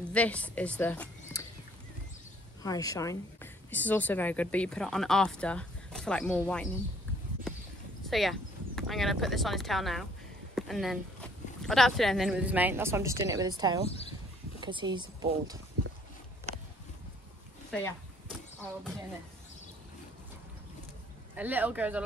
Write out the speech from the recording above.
This is the Hishine. This is also very good, but you put it on after for like more whitening. So yeah, I'm gonna put this on his tail now, and then I don't have to do anything with his mane. That's why I'm just doing it with his tail, because he's bald. So yeah, I will be doing this. A little goes a